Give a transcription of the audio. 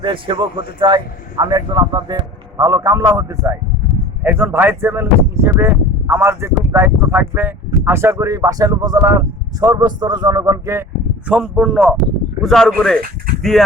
সেবক হতে চাই, আমি একজন আপনাদের ভালো কামলা হতে চাই। একজন ভাইস চেয়ারম্যান হিসেবে আমার যেটুকু দায়িত্ব থাকবে, আশা করি বাসাইল উপজেলার সর্বস্তরের জনগণকে সম্পূর্ণ উজাড় করে দিয়ে।